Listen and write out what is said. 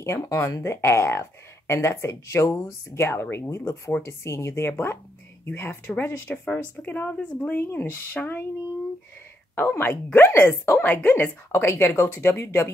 p.m. on the Ave. And that's at Joe's Gallery. We look forward to seeing you there, but you have to register first. Look at all this bling and shining. Oh my goodness. Oh my goodness. Okay, you got to go to